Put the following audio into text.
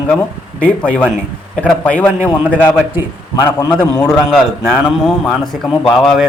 రంగము, డి పైవన్నీ. ఇక్కడ పైవన్నీ ఉన్నది కాబట్టి మనకున్నది మూడు రంగాలు: జ్ఞానము, మానసికము, భావావేశ.